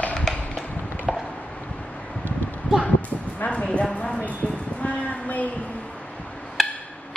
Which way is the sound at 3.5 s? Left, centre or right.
Left.